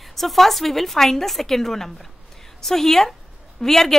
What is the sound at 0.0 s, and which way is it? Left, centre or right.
A woman's voice, centre.